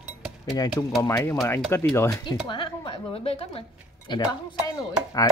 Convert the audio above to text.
Bên nhà anh Trung có máy nhưng mà anh cất đi rồi. Ít quá, không phải vừa mới bê cất mà. Ít quá không xe nổi. À.